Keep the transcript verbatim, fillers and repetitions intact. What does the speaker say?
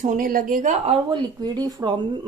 होने लगेगा और वो लिक्विड फॉर्म।